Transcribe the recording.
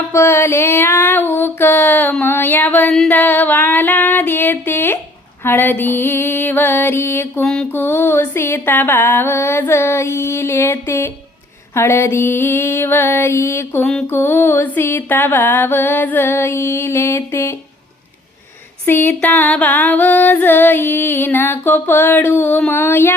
आपले आऊक मया बंदवाला देते. हळदीवरी कुंकू सीता बावजई लेते. हळदीवरी कुंकू सीता बावजई लेते. सीता बावजई नको पडू मया.